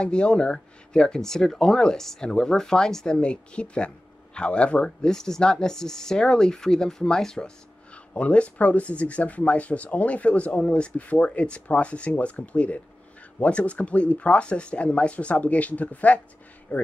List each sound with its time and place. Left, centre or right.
0.0 s speech: centre
8.1 s speech: left